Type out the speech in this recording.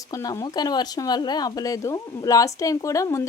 చేసుకున్నాము, కానీ వర్షం వల్ల అవ్వలేదు. లాస్ట్ టైం కూడా ముందు.